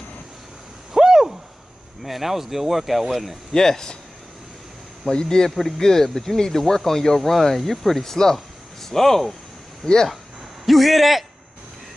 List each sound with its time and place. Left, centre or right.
0.9 s owl: centre
2.0 s speech: centre
3.5 s speech: centre
5.1 s speech: centre
5.5 s speech: centre